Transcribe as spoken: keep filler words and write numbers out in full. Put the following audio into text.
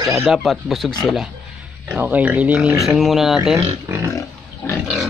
Kaya dapat busog sila. Okay, lilinisan muna natin.